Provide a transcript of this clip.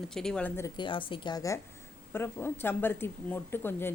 செடி வளர்ந்துருக்கு ஆசைக்காக. அப்புறம் செம்பருத்தி மொட்டு கொஞ்சம்.